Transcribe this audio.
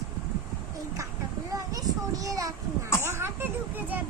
এই কাঁটাগুলো আগে সরিয়ে রাখি, নাহলে হাতে ঢুকে যাবে।